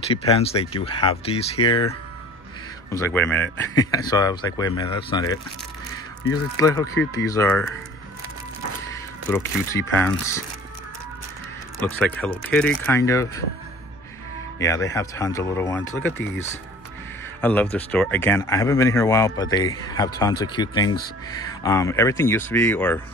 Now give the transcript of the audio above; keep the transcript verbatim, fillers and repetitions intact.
Two pens, they do have these here. I was like, wait a minute. I saw, I was like, wait a minute, that's not it. Look how cute these are. Little cutesy pants. Looks like Hello Kitty, kind of. Yeah, they have tons of little ones. Look at these. I love this store. Again, I haven't been here a while, but they have tons of cute things. Um, everything used to be, or